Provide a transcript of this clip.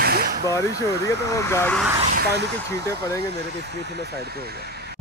बारिश हो रही है तो वो गाड़ी पानी के छींटे पड़ेंगे मेरे पे, इसलिए फिर मैं साइड पे हो गया।